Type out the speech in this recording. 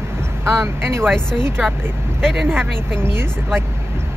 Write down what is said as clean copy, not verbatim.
Anyway, so he dropped, they didn't have anything music, like.